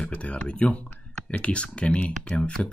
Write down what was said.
Bete behar ditu. X ken Y ken Z